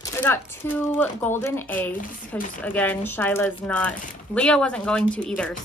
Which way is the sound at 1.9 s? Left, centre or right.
Left.